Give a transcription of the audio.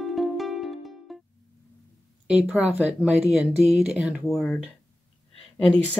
A prophet mighty in deed and word. And he